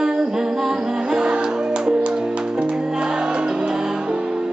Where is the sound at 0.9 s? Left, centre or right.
Right.